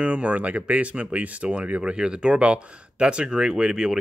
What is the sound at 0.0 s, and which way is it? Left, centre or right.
Speech, right.